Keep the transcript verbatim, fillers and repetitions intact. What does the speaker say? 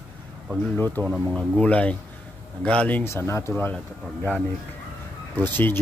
Pagluluto ng mga gulay na galing sa natural at organic procedure.